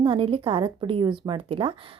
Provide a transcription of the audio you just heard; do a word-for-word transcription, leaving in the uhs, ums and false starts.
ನಾನಿಲ್ಲಿ ಖಾರದ ಪುಡಿ ಯೂಸ್ ಮಾಡ್ತಿಲ್ಲ.